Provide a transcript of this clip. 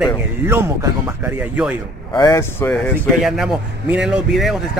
En el lomo cargo mascarilla yo. Eso es. Así que ya andamos. Miren los videos.